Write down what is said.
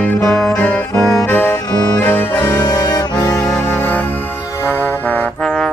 (no speech)